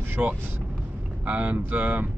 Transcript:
Shots, and